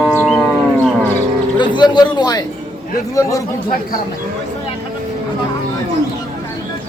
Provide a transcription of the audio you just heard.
ওটা জুয়ান গরু নয়, এটা জুয়ান গরু খুব খারাপ নাই।